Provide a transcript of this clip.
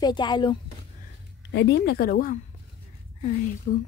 Ve chai luôn. Để điếm này có đủ không? 2, 4.